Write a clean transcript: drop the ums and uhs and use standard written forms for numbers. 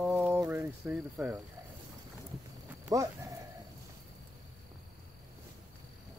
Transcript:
Already see the failure. But